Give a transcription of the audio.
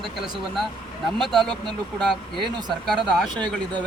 ಕೆಲಸವನ್ನು ನಮ್ಮ ತಾಲೂಕಿನಲ್ಲೂ ಕೂಡ ಏನು ಸರ್ಕಾರದ ಆಶಯಗಳಿದ್ದಾವೆ.